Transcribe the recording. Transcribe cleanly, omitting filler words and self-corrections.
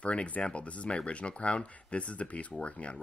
For an example, this is my original crown. This is the piece we're working on.